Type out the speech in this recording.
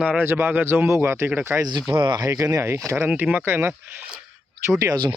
नारळाच्या बागात जाऊन बघू आता इकडं काय आहे का नाही आहे, कारण ती मका आहे ना छोटी अजून.